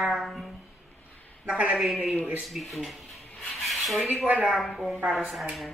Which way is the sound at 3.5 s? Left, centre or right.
Centre.